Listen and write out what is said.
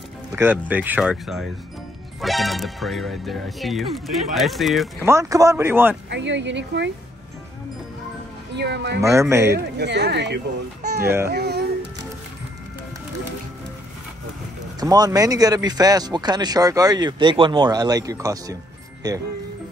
Look at that big shark's eyes. Looking at the prey right there. I see you. I see you. Come on, come on. What do you want? Are you a unicorn? You're a mermaid. Mermaid. Too? You're so beautiful. Yeah. Come on, man. You got to be fast. What kind of shark are you? Take one more. I like your costume. Here.